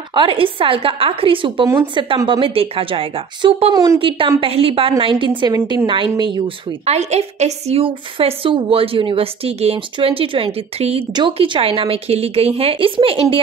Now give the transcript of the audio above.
और इस साल का आखिरी सुपर मून सितंबर में देखा जाएगा। सुपर मून की टर्म पहली बार 1979 में यूज हुई। IFSU FESU world university games 2023 जो कि चाइना में खेली गई हैं, इसमें इंडिया